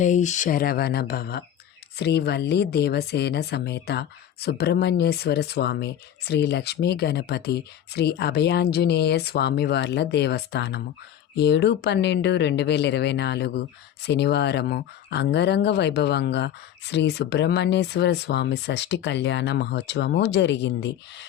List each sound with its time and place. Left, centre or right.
0.0 s speech: left